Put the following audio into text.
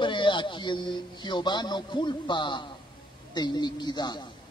A quien Jehová no culpa de iniquidad.